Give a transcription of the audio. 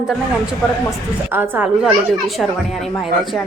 नंतर ना यांची परत मस्त चालू झालेली होती शर्वणी आणि मायराची.